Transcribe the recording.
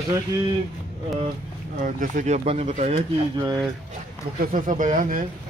जैसे कि अब्बा ने बताया कि जो है मुख्तसर सा बयान है।